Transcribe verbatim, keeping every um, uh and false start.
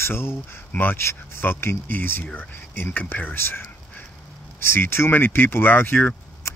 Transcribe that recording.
So much fucking easier in comparison. See, too many people out here,